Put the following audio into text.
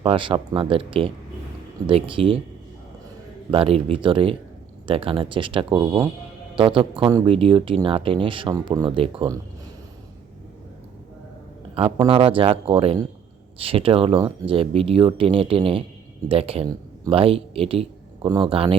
পাশ আপনাদেরকে দেখিয়ে বাড়ির ভিতরে দেখানোর চেষ্টা করব। ততক্ষণ ভিডিওটি না টেনে সম্পূর্ণ দেখুন। আপনারা যা করেন সেটা হলো যে ভিডিও টেনে টেনে দেখেন। ভাই, এটি কোনো গানের।